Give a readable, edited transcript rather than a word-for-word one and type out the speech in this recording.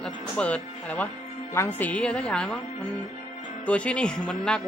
ระเบิดอะไรวะรังสีอะไรสักอย่างมั้งมัน ตัวชื่อนี่มันน่ากลัว